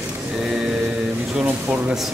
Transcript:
E mi sono un po' rassegnato.